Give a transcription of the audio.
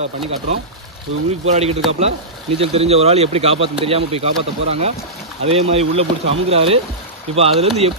பண்ணி காட்டுறோம். ஒரு உயிர் போராடிக்கிட்டு இருக்காப்புல. நீச்சல் தெரிஞ்ச ஒரு ஆள் எப்படி காப்பாற்ற தெரியாமல் போய் காப்பாற்ற போகிறாங்க. அதே மாதிரி உள்ளே பிடிச்சி அமுக்குறாரு. இப்போ அதுலேருந்து.